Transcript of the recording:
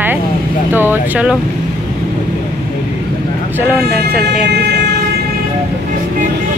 है। तो चलो चलो अंदर चलते हैं अभी।